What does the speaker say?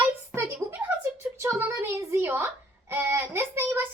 I study. Bu birazcık Türkçe olana benziyor. Nesneyi baş